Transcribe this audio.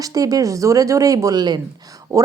হাসতে বেশ জোরে জোরেই বললেন, ওরা।